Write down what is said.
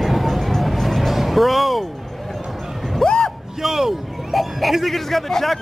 Bro. Yo. This nigga just got the Jack.